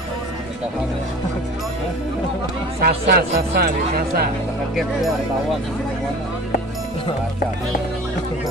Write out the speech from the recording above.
Sasa, Sasa, di Sasa. Kaget ya, ketahuan. Baca.